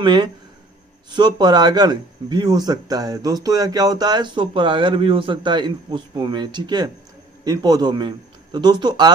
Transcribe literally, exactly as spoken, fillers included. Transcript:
में स्वपरागण भी हो सकता है। दोस्तों यह क्या होता है, स्वपरागण भी हो सकता है इन पुष्पों में, ठीक है, इन पौधों में। तो दोस्तों।